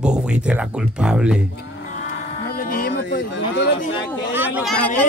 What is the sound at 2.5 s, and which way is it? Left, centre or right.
Speech, left.